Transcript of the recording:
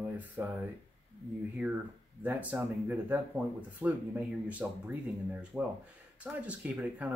If you hear that sounding good at that point with the flute, you may hear yourself breathing in there as well. So I just keep it at kind